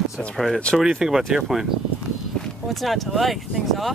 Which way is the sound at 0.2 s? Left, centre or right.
Centre.